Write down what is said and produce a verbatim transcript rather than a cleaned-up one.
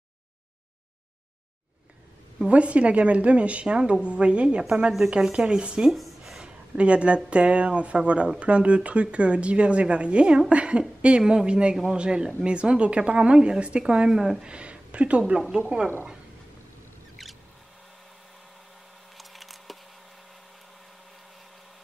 Voici la gamelle de mes chiens. Donc vous voyez, il y a pas mal de calcaire ici. Il y a de la terre, enfin voilà, plein de trucs divers et variés. Hein. Et mon vinaigre en gel maison. Donc apparemment, il est resté quand même plutôt blanc. Donc on va voir.